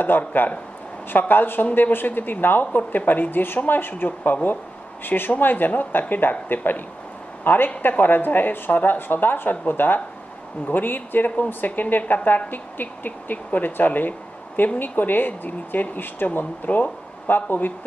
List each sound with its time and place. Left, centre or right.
0.1 s a woman's voice: left
5.0 s a woman's voice: left
16.3 s speech: left